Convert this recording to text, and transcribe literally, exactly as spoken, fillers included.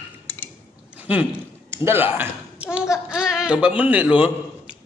Hmm, udah lah. Enggak. Coba menit loh.